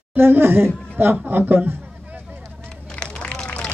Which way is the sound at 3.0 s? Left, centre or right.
Left.